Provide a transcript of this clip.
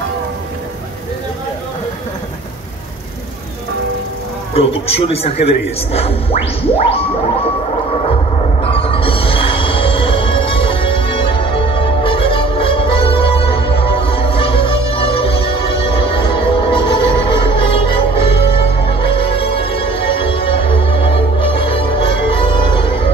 Producciones Ajedrez.